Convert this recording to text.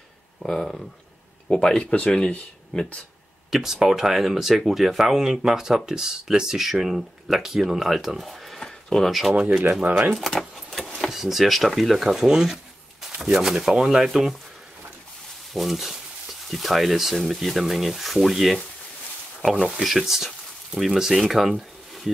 Wobei ich persönlich mit Gipsbauteilen immer sehr gute Erfahrungen gemacht habe. Das lässt sich schön lackieren und altern. So, dann schauen wir hier gleich mal rein. Das ist ein sehr stabiler Karton. Hier haben wir eine Bauanleitung und die Teile sind mit jeder Menge Folie auch noch geschützt. Und wie man sehen kann, hier